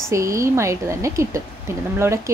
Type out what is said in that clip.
Same ആയിട്ട് തന്നെ കിട്ടും. പിന്നെ നമ്മളവിടെ.